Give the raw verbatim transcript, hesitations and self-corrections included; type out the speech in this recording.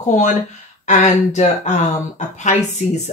And uh, um, a Pisces.